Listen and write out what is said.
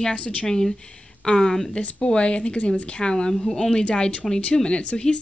Has to train this boy, I think his name was Callum, who only died 22 minutes. So he's